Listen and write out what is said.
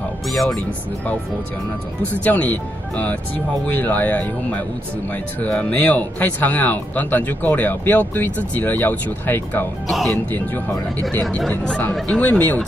好，不要临时抱佛脚那种。不是叫你计划未来啊，以后买屋子买车啊，没有，太长了，短短就够了。不要对自己的要求太高，一点点就好了，一点一点上，因为没有。